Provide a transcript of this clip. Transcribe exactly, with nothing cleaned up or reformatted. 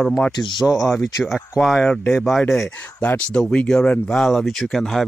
Spermatozoa which you acquire day by day. That's the vigor and valor which you can have.